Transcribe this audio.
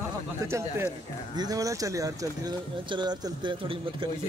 तो चलते हैं। धीरे बोला चल यार चल, धीरे चलो यार चलते हैं, थोड़ी हिम्मत कर।